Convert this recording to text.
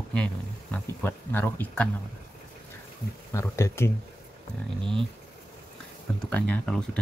Itu nanti buat naruh ikan, naruh daging. Nah, ini bentukannya kalau sudah.